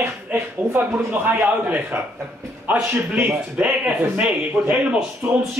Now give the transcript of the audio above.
Echt, hoe vaak moet ik het nog aan je uitleggen? Alsjeblieft, werk even mee. Ik word helemaal strontziek.